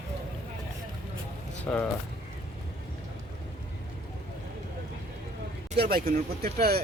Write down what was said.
আচ্ছা। বাইক প্রত্যেকটা।